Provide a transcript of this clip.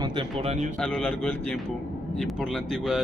Contemporáneos a lo largo del tiempo y por la antigüedad.